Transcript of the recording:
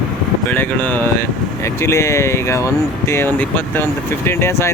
ಬೆಳೆಗಳು ಆ್ಯಕ್ಚುಲಿ ಈಗ ಒಂದು 20, ಒಂದು 15 ಡೇಸ್ ಆಯ್ತು.